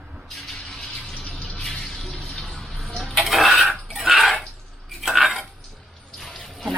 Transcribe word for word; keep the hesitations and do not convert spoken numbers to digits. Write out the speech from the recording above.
Can